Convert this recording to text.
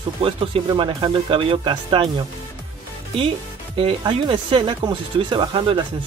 Supuesto siempre manejando el cabello castaño. Y hay una escena como si estuviese bajando el ascensor.